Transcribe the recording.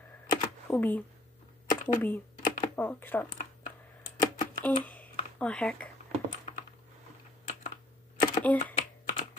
Toby. Toby. Oh, stop. Eh. Oh, heck. Eh.